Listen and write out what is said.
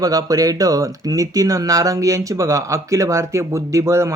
बघा पर्याय ड नितीन नारंग यांची बघा अखिल भारतीय बुद्धिबळ.